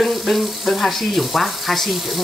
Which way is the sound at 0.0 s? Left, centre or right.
Centre.